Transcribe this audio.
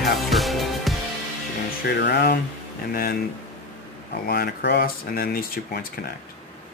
Half circle. So going straight around, and then a line across, and then these 2 points connect.